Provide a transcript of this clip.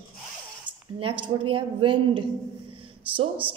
Next what we have, wind. So